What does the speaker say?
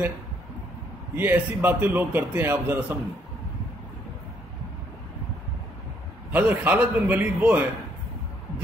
ये ऐसी बातें लोग करते हैं, आप जरा समझें। हज़रत खालिद बिन वलीद वो हैं।